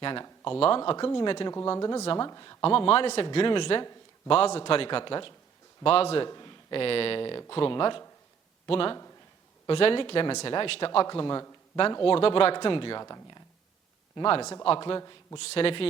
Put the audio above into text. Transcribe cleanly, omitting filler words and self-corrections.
Yani Allah'ın akıl nimetini kullandığınız zaman, ama maalesef günümüzde bazı tarikatlar, bazı kurumlar buna özellikle mesela işte aklımı ben orada bıraktım diyor adam yani. Maalesef aklı bu selefi.